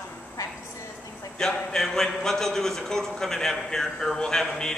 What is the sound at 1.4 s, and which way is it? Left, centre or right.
A man's voice, centre.